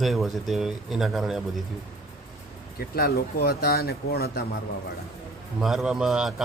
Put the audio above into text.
થયો હશે તે એના કારણે આ બધી થયું. કેટલા લોકો હતા અને કોણ હતા મારવાવાળા? મારવામાં.